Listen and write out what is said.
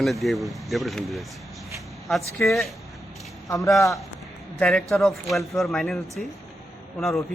Deputation দিয়েছি। আজকে আমরা director of welfare minority, owner office.